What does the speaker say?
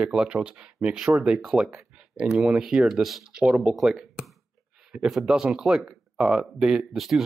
Electrodes, make sure they click, and you want to hear this audible click. If it doesn't click, the students